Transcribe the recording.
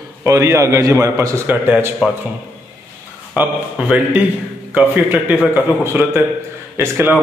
और ये आ गया जी हमारे पास इसका अटैच बाथरूम। अब वेंटी काफ़ी अट्रैक्टिव है, काफ़ी खूबसूरत है। इसके अलावा।